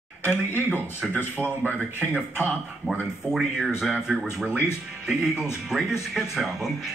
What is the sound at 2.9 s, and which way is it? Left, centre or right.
Speech, centre.